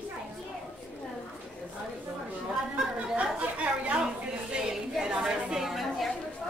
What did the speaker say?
How are y'all? Good to see you. And I'm.